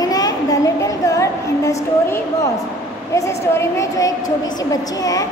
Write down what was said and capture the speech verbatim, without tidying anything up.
The little girl in the story was, इस story में जो एक छोटी सी बच्ची है।